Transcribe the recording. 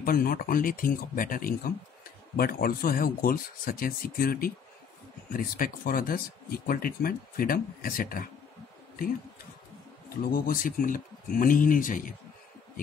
People not only think of better income but also have goals such as security, respect for others, equal treatment, freedom etcetera. ठीक है, तो लोगों को सिर्फ मतलब मनी ही नहीं चाहिए।